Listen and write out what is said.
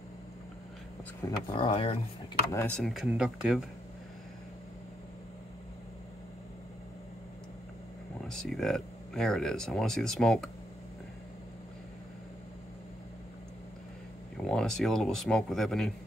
Let's clean up our iron, make it nice and conductive. I want to see that. There it is. I want to see the smoke. You want to see a little bit of smoke with ebony.